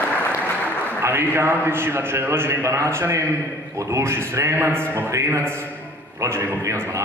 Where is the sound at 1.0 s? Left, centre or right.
Right.